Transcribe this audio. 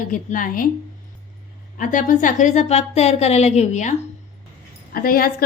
घेतला आहे. आता आपण साखरेचा पाक तयार करायला घेऊया. आता ह्याच.